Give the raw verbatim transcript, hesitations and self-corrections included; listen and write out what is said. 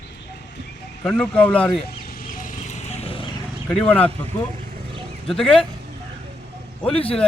ಕಣ್ಣು ಕಾವಲಾರಿ ಕಡಿವಾಣ ಹಾಕಬೇಕು. ಜೊತೆಗೆ ಪೊಲೀಸ್ ಇಲಾಖೆ.